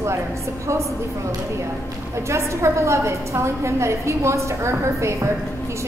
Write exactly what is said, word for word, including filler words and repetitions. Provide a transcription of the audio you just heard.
Letter, supposedly from Olivia, addressed to her beloved, telling him that if he wants to earn her favor, he should.